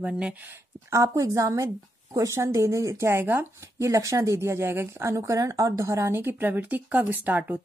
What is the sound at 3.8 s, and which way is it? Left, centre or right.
A woman's voice, right.